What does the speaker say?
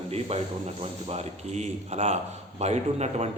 బయట ఉన్నటువంటి వారికి. అలా బయట ఉన్నటువంటి.